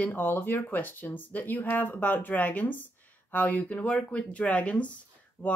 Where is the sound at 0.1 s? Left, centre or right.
Left.